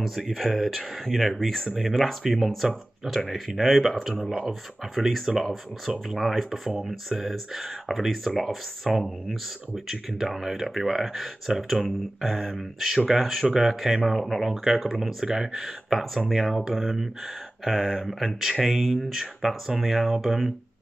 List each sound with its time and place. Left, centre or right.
0.0 s speech: centre